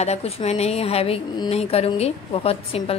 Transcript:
ज़्यादा कुछ मैं नहीं हैवी नहीं करूँगी, बहुत सिंपल।